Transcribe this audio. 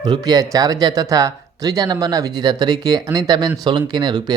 રૂપિયા 4000 તથા ત્રીજા નંબરના વિજેતા તરીકે અનિતાબેન સોલંકીને રૂપિયા.